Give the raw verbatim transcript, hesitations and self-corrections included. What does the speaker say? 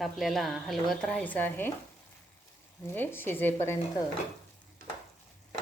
आपल्याला हलवत राहायचं आहे, म्हणजे शिजेपर्यंत.